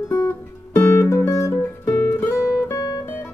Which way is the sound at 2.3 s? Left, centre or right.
Left.